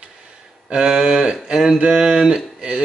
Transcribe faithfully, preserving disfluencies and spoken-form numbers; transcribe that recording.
Uh, and then.